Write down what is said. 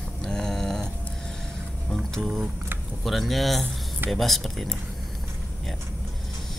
Nah, untuk ukurannya bebas seperti ini ya.